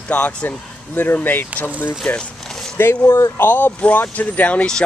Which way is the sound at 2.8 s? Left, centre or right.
Left.